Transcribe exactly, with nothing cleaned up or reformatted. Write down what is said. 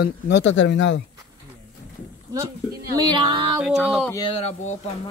No está terminado. No. Mira, vos. Echando piedra, vos, pa'